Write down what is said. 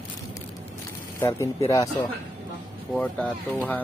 13 piraso. For 200.